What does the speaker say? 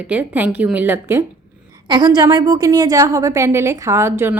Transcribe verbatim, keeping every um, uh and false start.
Thank you মিল্লাতকে। এখন জামাই বউকে নিয়ে যাওয়া হবে প্যান্ডেলে খাওয়ার জন্য।